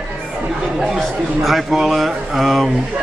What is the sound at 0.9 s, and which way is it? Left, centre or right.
A man's voice, centre.